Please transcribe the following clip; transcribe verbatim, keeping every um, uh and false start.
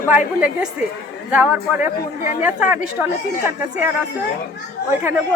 বাইবুলে গেছে, যাওয়ার পরে ফোন দিয়ে নিয়ে চার স্টলে তিন চারটা চেয়ার আছে ওইখানে।